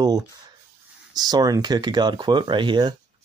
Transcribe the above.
Little Søren Kierkegaard quote right here.